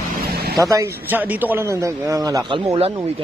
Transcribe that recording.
Tatay, dito ka lang nangangalakal mo, ulan, uwi ka.